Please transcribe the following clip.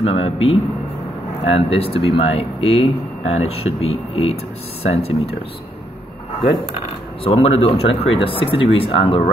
My B, and this to be my A, and it should be 8 centimeters. Good. So what I'm going to do, I'm trying to create a 60 degrees angle.